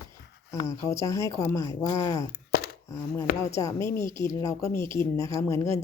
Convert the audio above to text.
เขาจะให้ความหมายว่า เหมือนเราจะไม่มีกินเราก็มีกินนะคะ เหมือนเงิน